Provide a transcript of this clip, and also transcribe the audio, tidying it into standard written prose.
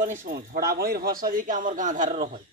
ଶୁଣ, ଝଡ଼ାବଣିର ହସ ଯାଇକି ଆମର ଗାଁ ଧାରେ ରହେ।